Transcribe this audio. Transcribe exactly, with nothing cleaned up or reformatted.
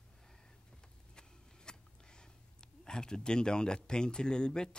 I have to thin down that paint a little bit.